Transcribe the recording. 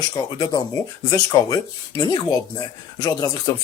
Do domu, ze szkoły, no nie głodne, że od razu chcą.